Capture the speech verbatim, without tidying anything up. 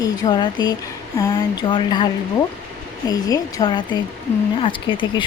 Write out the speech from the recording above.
এই ঝরাতে জল ঢালবো। এই যে ঝরাতে আজকে থেকে।